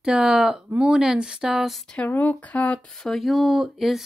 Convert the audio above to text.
The Moon and Stars Tarot card for you is